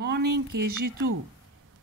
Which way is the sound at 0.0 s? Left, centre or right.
Right.